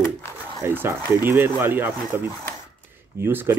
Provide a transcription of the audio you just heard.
ऐसा teddy bear वाली आपने कभी यूज़ करी।